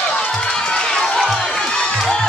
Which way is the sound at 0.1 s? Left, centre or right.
Centre.